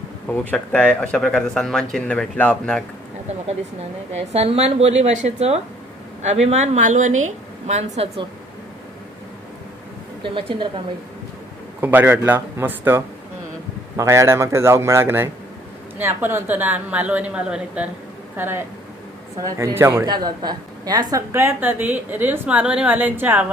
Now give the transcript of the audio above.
बघू शकताय, अशा प्रकारचं सन्मान चिन्ह भेटला आपणाक. आता म्हाका दिसणार नाही काय. सन्मान बोली भाषेचो, अभिमान मालवणी माणसाचो, ते मच्छिंद्र कांबळी. खूप भारी वाटला, मस्त. म्हाका या टायमाक ते जावंक मेळाक नाही. आणि आपण म्हणतो ना आम्ही मालवणी मालवणी, तर खरं आहे सगळ्या यांच्यामुळे. जाता. ह्या सगळ्यात आधी रील्स मालवणीवाल्यांच्या.